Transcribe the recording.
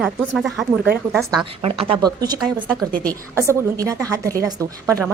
तूच माझा हात मुरगायला होतास ना, पण आता बघ तुझी काय अवस्था करते ते, असं बोलून तिने आता हात धरलेला असतो. पण रमा.